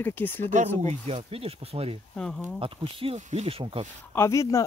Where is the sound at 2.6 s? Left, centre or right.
Right.